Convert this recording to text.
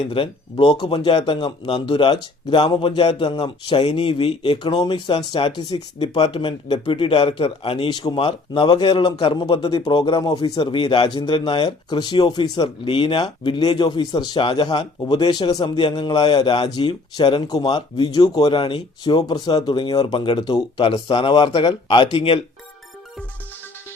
Indran, block panchayat അംഗം നന്ദുരാജ്, ഗ്രാമപഞ്ചായത്ത് അംഗം Shiny V, Economics and Statistics Department Deputy Director Aneesh Kumar, Navakeralam കർമ്മ പദ്ധതി programme officer V Rajendran Nair, കൃഷി officer Leena, village officer Shah Jahan, ഉപദേശക സമിതി അംഗങ്ങളായ രാജീവ്, ശരൺകുമാർ, വിജു കോരാണി, ശിവപ്രസാദ് തുടങ്ങിയവർ പങ്കെടുത്തു. തലസ്ഥാന വാർത്തകൾ, ആറ്റിങ്ങൽ.